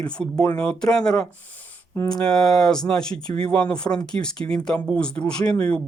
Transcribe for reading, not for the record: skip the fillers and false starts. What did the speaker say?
Футбольного тренера. Значить, в Івано-Франківській він там був з дружиною.